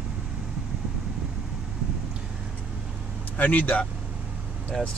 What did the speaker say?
I need that. That's